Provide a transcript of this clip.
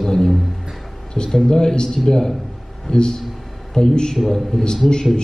Сознанием. То есть когда из тебя, из поющего или слушающего,